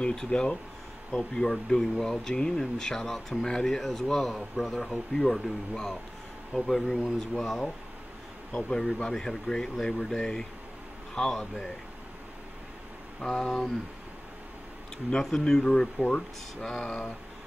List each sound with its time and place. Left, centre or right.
0.0 s speech: centre
6.5 s speech: centre
13.2 s speech: centre
15.0 s speech: centre